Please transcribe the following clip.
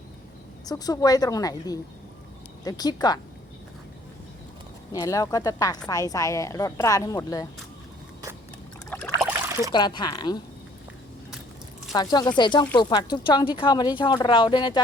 ซุกๆไว้ตรงไหนดี เดี๋ยวคิดก่อน เนี่ยเราก็จะตักใส่รดราดให้หมดเลย ทุกกระถาง ฝากช่องเกษตรช่องปลูกผักทุกช่องที่เข้ามาที่ช่องเราด้วยนะจ๊ะ